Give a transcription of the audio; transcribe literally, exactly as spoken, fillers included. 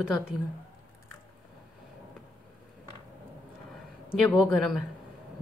बताती हूँ। ये बहुत गर्म है।